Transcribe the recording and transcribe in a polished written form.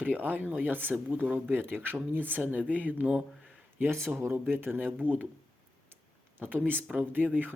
Реально я це буду робити. Якщо мені це не вигідно, я цього робити не буду. Натомість правдивий